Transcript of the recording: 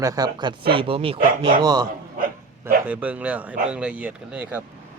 นะครับ คัสซีบ่มีคดมีงอ นะ ไปเบิ่งแล้วให้เบิ่งละเอียดกันเลยครับ